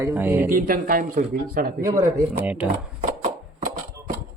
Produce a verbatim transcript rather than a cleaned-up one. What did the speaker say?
तीन टन कायमस्वरूपी सडा. नेट.